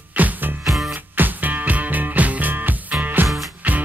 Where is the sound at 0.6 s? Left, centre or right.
Centre.